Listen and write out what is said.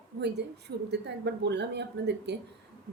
ওই যে শুরুতে তো একবার বললামই আপনাদেরকে।